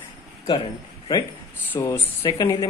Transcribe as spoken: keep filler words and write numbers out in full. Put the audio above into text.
current, right? So second element.